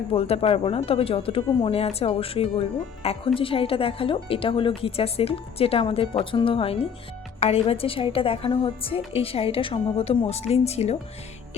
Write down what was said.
বলতে পারবো না, তবে যতটুকু মনে আছে অবশ্যই বলবো। এখন যে শাড়িটা দেখালো এটা হলো ঘিচা সিল্ক, যেটা আমাদের পছন্দ হয়নি। আর এবার যে শাড়িটা দেখানো হচ্ছে এই শাড়িটা সম্ভবত মসলিন ছিল।